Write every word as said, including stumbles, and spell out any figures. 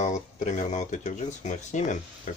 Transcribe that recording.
Вот примерно вот этих джинсов мы их снимем. Так.